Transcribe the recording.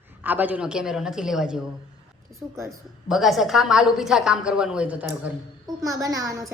આ બાજુનો કેમેરો નથી લેવા જેવો. તો શું કરશું? બગાસા ખામ, હાલ ઊભી થા, કામ કરવાનું હોય તો તારું ઘરનું. ઉપમા બનાવવાનો છે.